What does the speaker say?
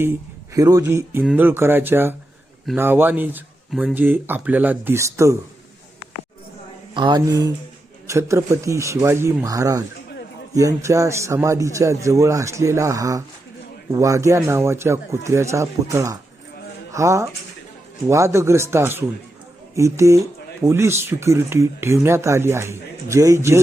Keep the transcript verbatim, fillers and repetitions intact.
हिरोजी इंदुलकराच्या नावानेच म्हणजे आपल्याला दिसतं. आणि छत्रपती शिवाजी महाराज यांच्या समाधीच्या जवळ असलेला हा वाघ्या नावाच्या कुत्र्याचा पुतळा हा वादग्रस्त असून इथे पोलीस सिक्युरिटी ठेवण्यात आली आहे. जय जय.